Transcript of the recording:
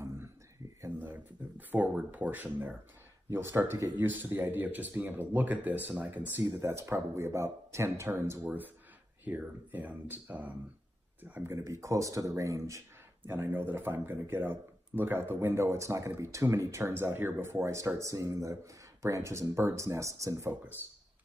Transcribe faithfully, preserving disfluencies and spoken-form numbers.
In the forward portion there. You'll start to get used to the idea of just being able to look at this, and I can see that that's probably about ten turns worth here, and um, I'm gonna be close to the range, and I know that if I'm gonna get out, look out the window, it's not gonna be too many turns out here before I start seeing the branches and birds' nests in focus.